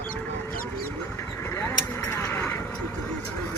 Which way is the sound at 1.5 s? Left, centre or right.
Left.